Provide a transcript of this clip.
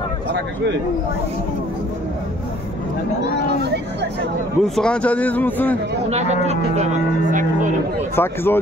Bunisi qancha deysiz bunisi? 8 oylik. 8 oylik.